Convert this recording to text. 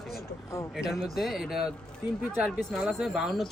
এটার মধ্যে এটা 3 পিস 4 পিস মাল আছে, 52।